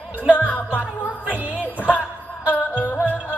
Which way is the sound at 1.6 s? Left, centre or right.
Left.